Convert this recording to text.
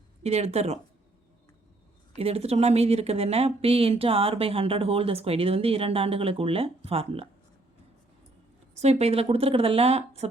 இதை எடுத்துடுறோம். இது எடுத்துட்டோம்னா மீதி இருக்கிறது என்ன? P into R by 100 whole the square. இது வந்து 2 ஆண்டுகளுக்கு உள்ள ஃபார்முலா. ஸோ இப்போ இதில் கொடுத்துருக்கிறதெல்லாம்.